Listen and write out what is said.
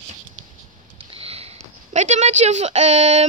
مثل ما تشوف.